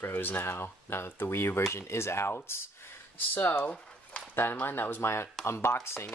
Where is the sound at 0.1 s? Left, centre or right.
Left.